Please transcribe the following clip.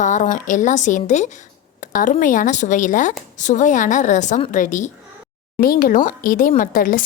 காரம் எல்லாம் சேர்ந்து அருமையான சுவையில் சுவையான ரசம் ரெடி. நீங்களும் இதே மெத்தடில்.